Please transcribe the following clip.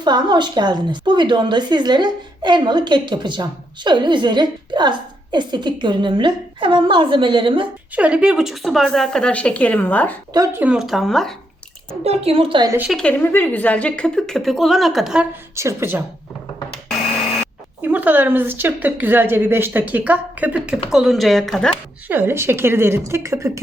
Mutfağıma hoş geldiniz. Bu videomda sizlere elmalı kek yapacağım. Şöyle üzeri biraz estetik görünümlü. Hemen malzemelerimi şöyle 1,5 su bardağı kadar şekerim var. 4 yumurtam var. 4 yumurtayla şekerimi bir güzelce köpük köpük olana kadar çırpacağım. Yumurtalarımızı çırptık güzelce bir 5 dakika. Köpük köpük oluncaya kadar. Şöyle şekeri de erittik. Köpük.